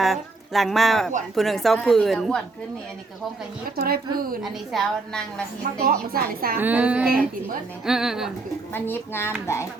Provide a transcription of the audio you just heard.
หลังมาผู้หนึ่งสองผืน อ้วนขึ้นนี่ อันนี้ก็คงกระยิบ ก็ตัวได้พื้น อันนี้สาวนางละหิน มาเกาะ ได้ยิบ มาใส่สามผืนแก่ติเบิด มันยิบงามได้